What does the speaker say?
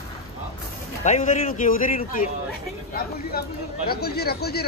भाई उधर ही रुकिए, उधर ही रुकिए। रकुल जी, रकुल जी, रकुल जी।